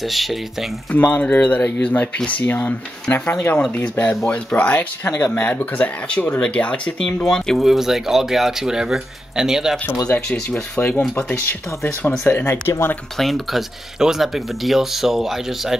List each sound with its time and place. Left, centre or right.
0.0 s speech: centre
0.9 s speech: left; by 7.5 s centre
7.5 s speech: centre
10.0 s speech: centre
10.8 s speech: left
12.3 s speech: left
13.2 s speech: centre